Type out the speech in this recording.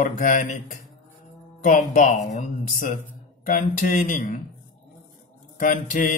Organic compounds containing